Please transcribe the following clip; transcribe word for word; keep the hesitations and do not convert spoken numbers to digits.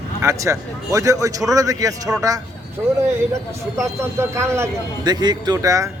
আচ্ছা, ওই যে ওই ছোটটা দেখি আছে, ছোটটা। ছোট এটা সুতাস্থান তো কান লাগে। দেখি একটু ওটা।